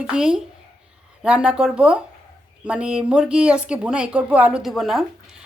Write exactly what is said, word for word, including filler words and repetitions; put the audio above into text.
মুরগি রান্না করব, মানে মুরগি আজকে ভুনাই করব, আলু দিব না।